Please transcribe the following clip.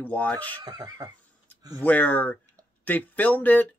Watch where they filmed it.